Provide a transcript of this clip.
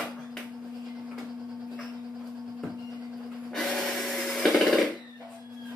(no speech)